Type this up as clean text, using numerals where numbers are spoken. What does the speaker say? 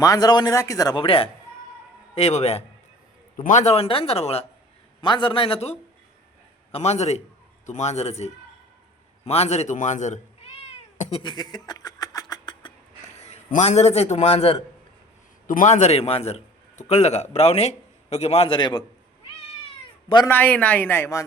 मांजरावानी राखी जरा बबड्या. ए बब्या, तू मांजरावानी राह ना जरा बाळा. मांजर नाही ना तू? का मांजर आहे तू? मांजरच आहे, मांजर आहे तू, मांजर. मांजरच आहे तू, मांजर. तू मांजर आहे, मांजर. तू कळलं का ब्रावणे? ओके, मांजर आहे बघ. बरं, नाही नाही नाही, मांजर.